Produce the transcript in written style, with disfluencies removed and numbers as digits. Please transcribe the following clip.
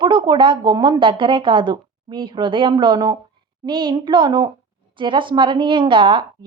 కూడా గుమ్మం దగ్గరే కాదు, మీ హృదయంలోనూ నీ ఇంట్లోనూ చిరస్మరణీయంగా.